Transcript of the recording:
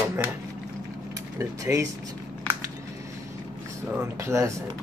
Oh man, the taste is so unpleasant.